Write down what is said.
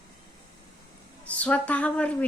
स्वतःवर.